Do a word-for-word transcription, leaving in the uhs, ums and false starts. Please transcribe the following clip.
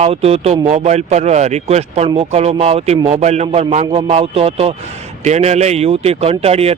આવતું હતું. મોબાઈલ પર રિક્વેસ્ટ પણ મોકલવામાં આવતી, મોબાઈલ નંબર માંગવામાં આવતો હતો. તેને લઈ યુવતી કંટાળી.